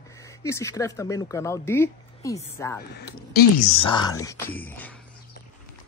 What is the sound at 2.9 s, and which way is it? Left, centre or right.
Speech, left.